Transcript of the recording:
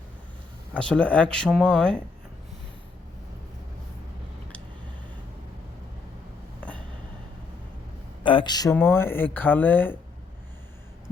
আসলে এক সময় এই খালে।